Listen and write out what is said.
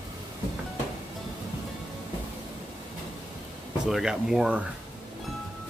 So they got more.